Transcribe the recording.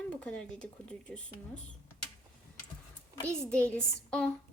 Bu kadar dedikoducusunuz? Biz değiliz. O.